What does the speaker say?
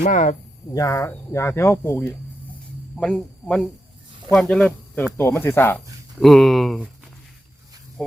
มาหญ้าที่เขาปลูกนี่ มัน ความเจริญเติบโตมันสิช้า อืม เพราะ